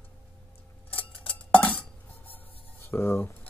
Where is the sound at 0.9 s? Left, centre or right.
Centre.